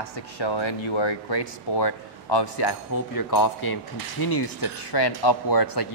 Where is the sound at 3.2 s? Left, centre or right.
Left.